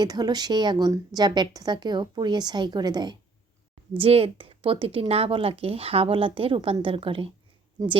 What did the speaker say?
জেদ হলো সেই আগুন যা ব্যর্থতাকেও পুড়িয়ে ছাই করে দেয়। জেদ প্রতিটি না বলাকে হা বলাতে রূপান্তর করে।